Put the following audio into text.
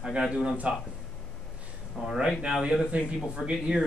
I got to do it on top. All right, now the other thing people forget here